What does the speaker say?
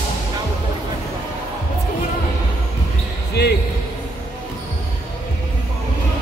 Now we're 30 seconds left. What's going on? Z.